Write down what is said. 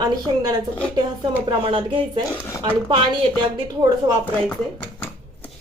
आणि शेंगदाण्याचं कूट हा समप्रमाणात घ्यायचं आहे आणि पाणी येते अगदी थोडंसं वापरायचं आहे.